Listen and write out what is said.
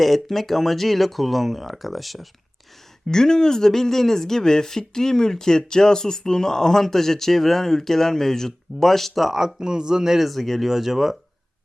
Etmek amacıyla kullanılıyor arkadaşlar. Günümüzde bildiğiniz gibi fikri mülkiyet casusluğunu avantaja çeviren ülkeler mevcut. Başta aklınıza neresi geliyor acaba?